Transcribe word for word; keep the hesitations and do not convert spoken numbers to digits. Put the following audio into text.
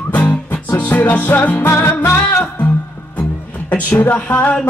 So should I shut my mouth? And should I hide?